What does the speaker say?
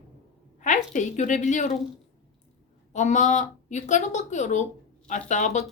Her şeyi görebiliyorum. Ama yukarı bakıyorum, aşağı.